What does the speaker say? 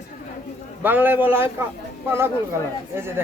বাংলায় বলা হয় পানাফুল কালার। এই যে।